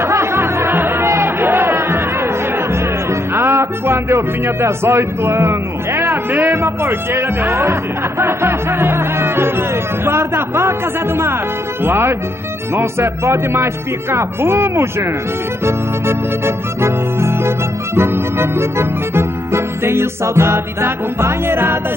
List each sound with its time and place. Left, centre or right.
0.0 s music: right